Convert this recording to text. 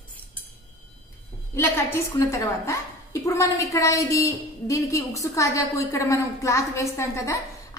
ఇలా కట్ చేసుకున్న తర్వాత ఇప్పుడు మనం ఇక్కడ ఇది దీనికి ఉక్సు కాజాకు ఇక్కడ మనం క్లాత్ వేస్తాం కదా,